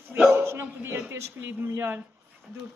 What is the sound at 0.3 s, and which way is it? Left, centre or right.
Speech, right.